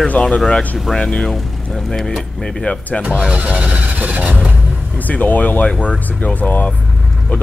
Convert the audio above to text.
Tires on it are actually brand new, and maybe have 10 miles on them if you put them on it. You can see the oil light works, it goes off.